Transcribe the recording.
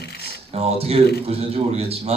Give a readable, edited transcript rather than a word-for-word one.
영화 어떻게 보셨는지 모르겠지만.